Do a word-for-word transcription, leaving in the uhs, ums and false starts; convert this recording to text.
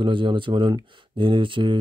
하지 않았지만은 내내.